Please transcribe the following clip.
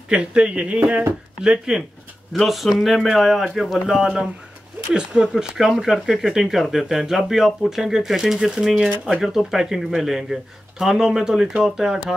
कहते यही हैं, लेकिन जो सुनने में आया आगे वल्लाह आलम, इसको कुछ कम करके कटिंग कर देते हैं। जब भी आप पूछेंगे कटिंग कितनी है, अगर तो पैकिंग में लेंगे, थानों में तो लिखा होता है।